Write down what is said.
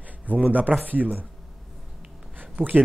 Vou mandar para a fila. Porque